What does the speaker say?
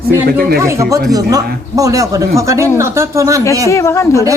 ซื้อไปจังได ไทยก็บ่ถือเนาะเบ้าแล้วก็เด้อเขากระเด็นเอาแต่เท่านั้นเด้ FC บ่ทันถือ